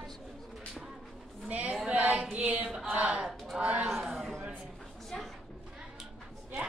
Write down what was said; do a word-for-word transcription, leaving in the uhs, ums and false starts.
Never give up. Wow. Yeah.